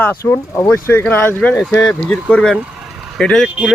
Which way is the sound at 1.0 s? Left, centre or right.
Left.